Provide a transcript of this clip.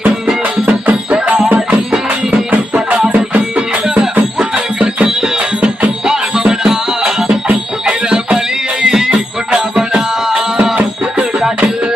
கோடாரி பல்லாடகி. வாழ்பவனா, குதிர பலியை கொண்டவனா. காட்டில்.